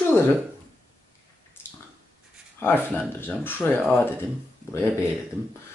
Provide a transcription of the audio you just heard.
Şuraları harflendireceğim. Şuraya A dedim. Buraya B dedim.